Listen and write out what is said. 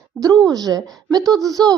Друже, ми тут зовсім.